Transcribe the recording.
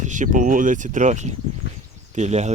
Ще по вулиці трохи. Ти лягли.